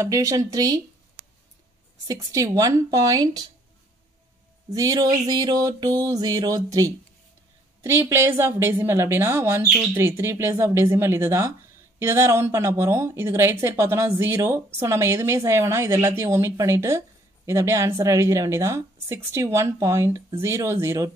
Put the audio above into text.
Subdivision 3, 61.00203. 3 place of decimal அப்படின்னா 1 2 3, 3 place of decimal இதுதான். இதை தான் ரவுண்ட் பண்ண போகிறோம். இதுக்கு ரைட் சைட் பார்த்தோன்னா 0. ஸோ நம்ம எதுவுமே செய்ய வேணாம், இது எல்லாத்தையும் ஒமிட் பண்ணிவிட்டு இதை அப்படியே ஆன்சர் எழுதிட வேண்டியதான். 61.002.